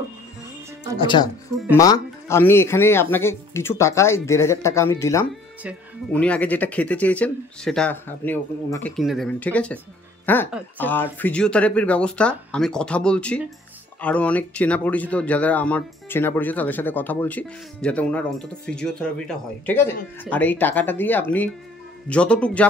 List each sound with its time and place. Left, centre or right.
0.9 s speech: centre
5.6 s speech: centre